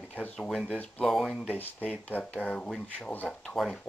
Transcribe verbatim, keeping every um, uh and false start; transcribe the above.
Because the wind is blowing, they state that the wind chills of twenty-four.